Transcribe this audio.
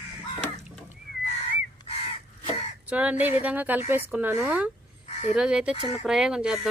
చూడండి, ఈ విధంగా కలిపేసుకున్నాను. ఈరోజు అయితే చిన్న ప్రయోగం చేద్దాం.